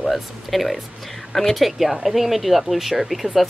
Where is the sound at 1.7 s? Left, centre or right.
Centre.